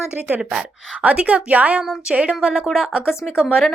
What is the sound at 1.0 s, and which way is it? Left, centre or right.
Speech, right.